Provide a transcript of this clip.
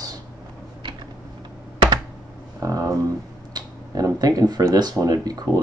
And I'm thinking for this one it'd be cool